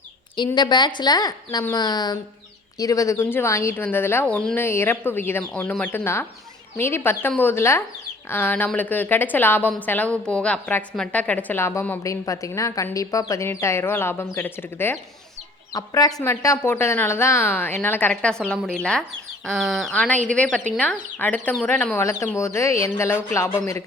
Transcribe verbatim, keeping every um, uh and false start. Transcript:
இந்த பேட்சில் நம்ம இருபது குஞ்சு வாங்கிட்டு வந்ததில் ஒன்று இறப்பு விகிதம் ஒன்று மட்டும்தான். மீதி பத்தொம்போதில் நம்மளுக்கு கிடைச்ச லாபம், செலவு போக அப்ராக்சிமேட்டாக கிடைச்ச லாபம் அப்படின்னு பார்த்திங்கன்னா கண்டிப்பாக பதினெட்டாயிரரூவா லாபம் கிடச்சிருக்குது. அப்ராக்சிமேட்டாக போட்டதுனால தான் என்னால் கரெக்டாக சொல்ல முடியல. ஆனால் இதுவே பார்த்திங்கன்னா அடுத்த முறை நம்ம வளர்த்தும் போது எந்த அளவுக்கு லாபம் இருக்குது.